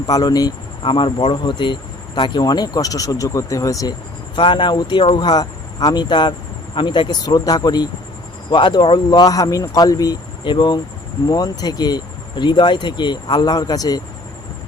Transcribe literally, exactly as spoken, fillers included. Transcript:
পালনে আমার বড় হতে তাকে অনেক কষ্ট সহ্য করতে হয়েছে। ফানা উতিউহা, আমি তার আমি তাকে শ্রদ্ধা করি। ওয়াদুল্লাহ মিন কলবি, এবং মন থেকে, হৃদয় থেকে আল্লাহর কাছে।